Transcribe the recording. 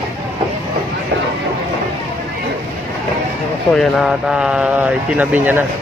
So yan at itinabi niya na.